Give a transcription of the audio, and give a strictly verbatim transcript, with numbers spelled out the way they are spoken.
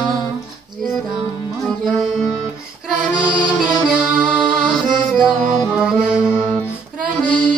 Звезда моя, храни меня, звезда моя, храни.